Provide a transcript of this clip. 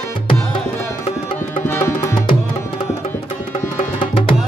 आया शरण।